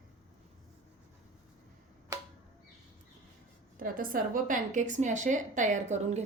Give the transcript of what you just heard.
तर आता सर्व पॅनकेक्स मी असे तयार करून घेतले.